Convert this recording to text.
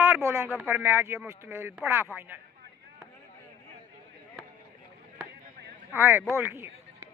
4 बॉलों के ऊपर मैच ये मुश्तमिल बड़ा फाइनल। आए बॉल की।